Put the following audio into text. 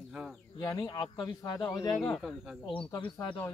हाँ। यानी आपका भी फायदा हो जाएगा और उनका भी फायदा हो।